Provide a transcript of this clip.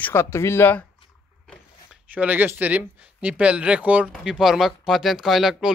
3 katlı villa. Şöyle göstereyim. Nipel rekor bir parmak patent kaynaklı.